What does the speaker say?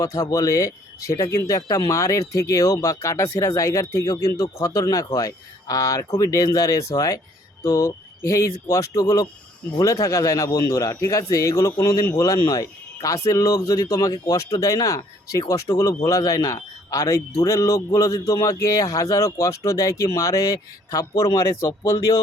কথা বলে, সেটা কিন্তু একটা মারের থেকেও বা কাটাছেঁড়া জায়গার থেকেও কিন্তু খতরনাক হয় আর খুবই ডেঞ্জারাস হয়। তো এই কষ্টগুলো ভুলে থাকা যায় না বন্ধুরা, ঠিক আছে? এগুলো কোনো দিন ভোলার নয়। কাছের লোক যদি তোমাকে কষ্ট দেয় না, সেই কষ্টগুলো ভোলা যায় না। আর এই দূরের লোকগুলো যদি তোমাকে হাজারো কষ্ট দেয় কি মারে, থাপ্পড় মারে, চপ্পল দিয়েও।